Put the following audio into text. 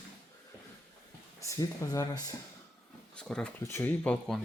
Світло зараз. Скоро включу і балкон.